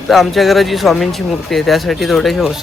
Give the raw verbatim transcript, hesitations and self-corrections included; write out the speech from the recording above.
तर आमच्या घरात जी स्वामींची मूर्ती आहे, त्यासाठी थोड्याशा वस्तू.